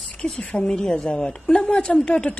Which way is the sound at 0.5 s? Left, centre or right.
Left.